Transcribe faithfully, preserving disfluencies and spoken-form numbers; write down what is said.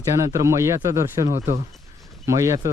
त्यानंतर मैयाचं दर्शन होतं. मैयाचं.